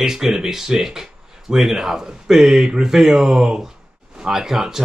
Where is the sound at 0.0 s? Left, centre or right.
Centre.